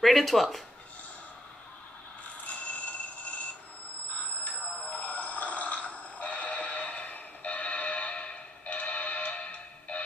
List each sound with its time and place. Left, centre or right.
0.0 s speech: centre
2.4 s music: left
4.5 s a sound: left